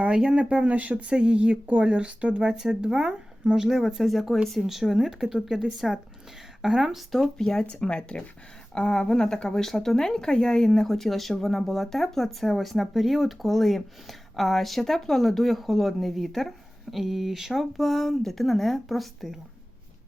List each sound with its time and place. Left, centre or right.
0.0 s speech: right
1.1 s speech: right
2.5 s speech: centre
7.1 s a woman's voice: centre
7.4 s a woman's voice: left; by 19.4 s centre